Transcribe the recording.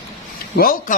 Welcome.